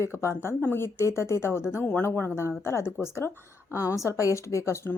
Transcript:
ಬೇಕಪ್ಪ ಅಂತಂದ್ರೆ ನಮಗೆ ತೇತಾ ತೇತಾ ಹೋದಂಗೆ ಒಣಗಿ ಒಣಗ್ದಂಗೆ ಆಗುತ್ತಲ್ಲ, ಅದಕ್ಕೋಸ್ಕರ ಒಂದು ಸ್ವಲ್ಪ ಎಷ್ಟು ಬೇಕೋ ಅಷ್ಟು.